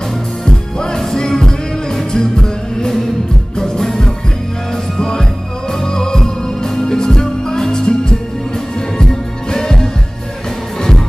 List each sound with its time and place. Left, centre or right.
0.5 s music: centre
6.7 s music: centre